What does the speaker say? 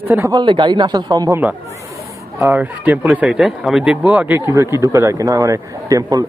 না পারলে গাড়ি না আসা সম্ভব না। আর টেম্পলের সাইডে আমি দেখবো আগে কীভাবে কি ঢোকা যায় কিনা, মানে টেম্পল।